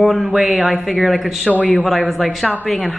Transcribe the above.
One way I figured I could show you what I was like shopping and